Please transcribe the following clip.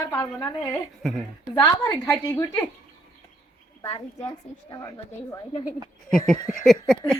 আর পারবো না রে, যা পারি ঘাটি ঘুটি। বাড়ি যাওয়ার চেষ্টা করবো, দেখি হয় নাই।